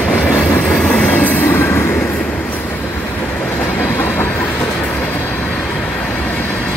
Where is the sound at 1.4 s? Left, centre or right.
Left.